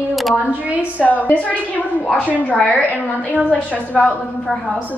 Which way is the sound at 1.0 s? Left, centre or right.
Left.